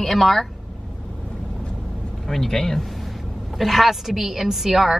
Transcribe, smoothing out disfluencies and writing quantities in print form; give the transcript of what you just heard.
MR? I mean, you can. It has to be MCR.